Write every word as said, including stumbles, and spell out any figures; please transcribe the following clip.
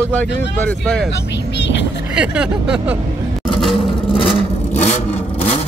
Look like it is, but it's fast.